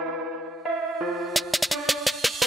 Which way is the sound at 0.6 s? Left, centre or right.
Centre.